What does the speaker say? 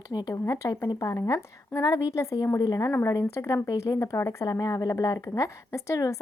ஆல்டர்னேட்டிவ்ங்க. Try பண்ணி பாருங்கள். உங்களால் வீட்டில் செய்ய முடியலன்னா நம்மளோட இன்ஸ்டாகிராம் பேஜ்லேயே இந்த ப்ராடக்ட்ஸ் எல்லாமே அவைலபிளாக இருக்குங்க. மிஸ்டர்.